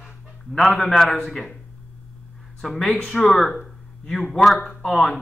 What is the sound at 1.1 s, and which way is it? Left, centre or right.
Speech, centre.